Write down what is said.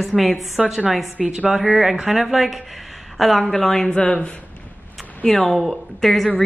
Just made such a nice speech about her and kind of like along the lines of, you know, there's a